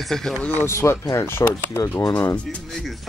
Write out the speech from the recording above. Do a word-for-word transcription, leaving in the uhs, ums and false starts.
Yo, look at those sweatpants shorts you got going on. These niggas.